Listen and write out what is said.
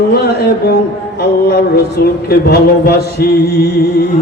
আল্লাহ এবং আল্লাহর রসুলকে ভালোবাসি।